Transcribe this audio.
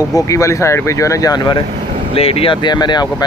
गोकी वाली साइड पे जो है ना जानवर लेट जाते हैं। मैंने आपको।